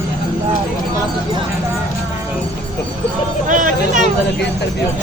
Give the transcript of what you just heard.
Interview.